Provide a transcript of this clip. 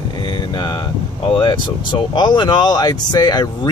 and all of that. So all in all, I'd say I